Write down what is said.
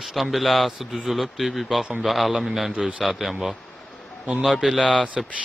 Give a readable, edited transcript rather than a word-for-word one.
Daşdan beləsi düzülübdür. Bir baxın, və əlimlə göstərdim bax. Onlar beləsi.